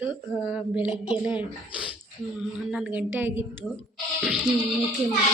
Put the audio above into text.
ಬೆಳಗ್ಗೆನೇ 11 ಗಂಟೆ ಆಗಿತ್ತು. ಮೇಕೆ.